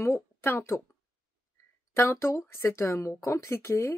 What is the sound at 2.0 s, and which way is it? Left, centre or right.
Speech, left.